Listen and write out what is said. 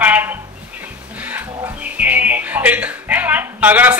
Agora.